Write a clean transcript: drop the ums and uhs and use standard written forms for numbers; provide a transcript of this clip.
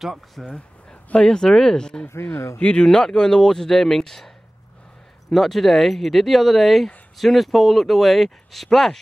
Duck there. Oh yes, there is. Male and female. You do not go in the water today, Minx. Not today. You did the other day. As soon as Paul looked away, splash.